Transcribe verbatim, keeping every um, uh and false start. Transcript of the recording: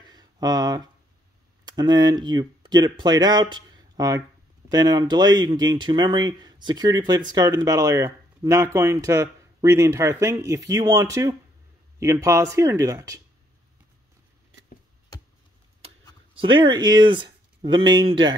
Uh, and then you get it played out. Uh, then on delay, you can gain two memory. Security, play this card in the battle area. Not going to read the entire thing. If you want to, you can pause here and do that. So there is the main deck.